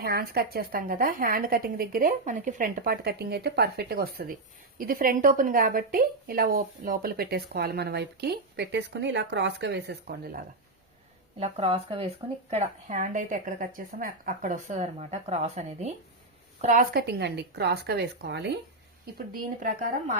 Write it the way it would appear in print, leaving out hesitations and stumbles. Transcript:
Hands cut చేస్తాం కదా, hand cutting దగ్గరే మనకి front part cutting అయితే పర్ఫెక్ట్గా వస్తుంది. ఇది ఫ్రంట్ ఓపెన్ కాబట్టి ఇలా లోపల పెట్టేసుకోవాలి మన వైపుకి. పెట్టేసుకుని ఇలా క్రాస్గా వేసేసుకోండి. ఇలా క్రాస్గా వేసుకుని ఇక్కడ హ్యాండ్ అయితే ఎక్కడ కట్ చేస్తామో అక్కడ వస్తుంది అనమాట క్రాస్ అనేది. క్రాస్ కటింగ్ అండి, క్రాస్గా వేసుకోవాలి. ఇప్పుడు దీని ప్రకారం.